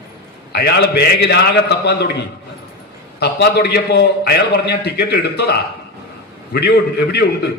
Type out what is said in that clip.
അയാൾ ബാഗിലാകെ തപ്പാൻ തുടങ്ങി. തപ്പാൻ തുടങ്ങിയപ്പോ അയാൾ പറഞ്ഞ ടിക്കറ്റ് എടുത്തതാ, എവിടെയോ ഉണ്ട്.